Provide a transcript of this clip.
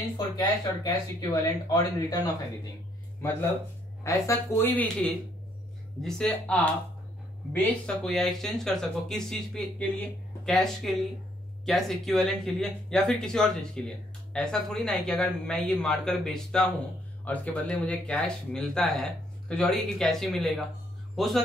For cash or cash equivalent or in return of anything. मतलब ऐसा कोई भी चीज जिसे आप बेच सको या एक्सचेंज कर सको, किस चीज पे के लिए, कैश के लिए, कैश इक्विवेलेंट के लिए या फिर किसी और चीज के लिए। ऐसा थोड़ी ना है कि अगर मैं ये मार्कर बेचता हूं और उसके बदले मुझे कैश मिलता है तो जरूरी है कि कैश ही मिलेगा। हो सकता।